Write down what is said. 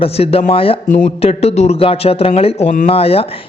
പ്രസിദ്ധമായ 108 ദുർഗാക്ഷേത്രങ്ങളിൽ ഒന്നായ.